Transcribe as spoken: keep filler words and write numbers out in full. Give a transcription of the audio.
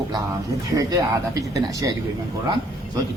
Lah macam tu, okay? Ha, tapi kita nak share juga dengan korang. So kita